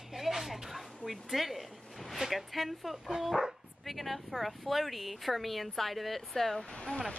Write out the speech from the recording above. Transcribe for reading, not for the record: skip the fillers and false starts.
Yeah, we did it. It's like a 10-foot pool. It's big enough for a floaty for me inside of it, so I'm gonna